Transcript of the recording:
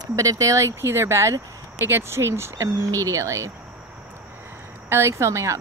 But if they pee their bed, it gets changed immediately. I like filming out.